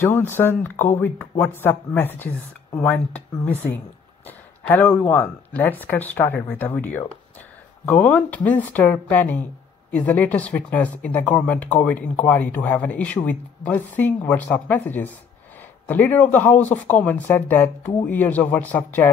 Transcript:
Johnson COVID WhatsApp messages went missing. Hello everyone, let's get started with the video. Government Minister Penny is the latest witness in the government COVID inquiry to have an issue with missing WhatsApp messages. The leader of the House of Commons said that 2 years of WhatsApp chats